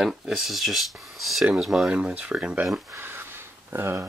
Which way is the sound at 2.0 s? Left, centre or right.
Centre.